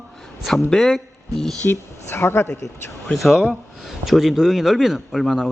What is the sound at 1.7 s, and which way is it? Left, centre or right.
Speech, left.